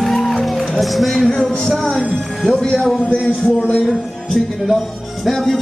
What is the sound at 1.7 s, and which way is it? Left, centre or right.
Speech, centre.